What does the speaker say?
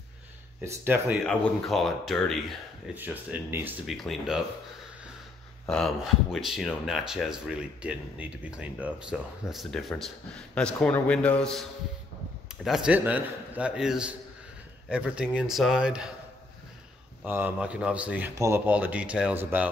It's definitely, I wouldn't call it dirty. It's just, it needs to be cleaned up. Which, you know, Natchez really didn't need to be cleaned up. So that's the difference. Nice corner windows. That's it, man. That is everything inside. I can obviously pull up all the details about